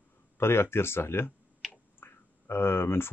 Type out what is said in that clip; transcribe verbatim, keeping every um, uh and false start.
طريقة كتير سهلة. آه، من.